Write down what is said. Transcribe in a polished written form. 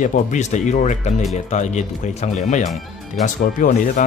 Pawh Breeze leh Euro Rek kan nei leh ta, enge duh kha i thlang leh mai ang. Tikhan Scorpio nei te tan.